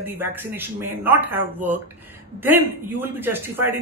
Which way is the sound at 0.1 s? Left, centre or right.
Centre.